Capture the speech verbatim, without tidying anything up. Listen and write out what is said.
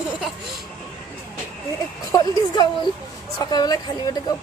Cold drinks খাবো সকালবেলা খালি পেটে কেউ।